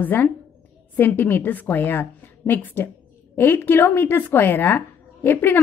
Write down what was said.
Centimetre square. Next 8 kilometre ஸ்கொயரை எப்படி நம்ம